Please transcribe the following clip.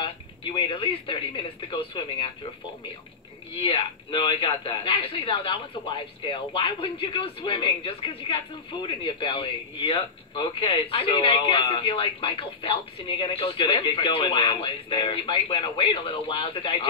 You wait at least 30 minutes to go swimming after a full meal. Yeah, no, I got that. Actually, no, that one's a wives' tale. Why wouldn't you go swimming just because you got some food in your belly? Yep, okay, so I mean, I guess if you're like Michael Phelps and you're going to go swim for 2 hours, then you might want to wait a little while to digest.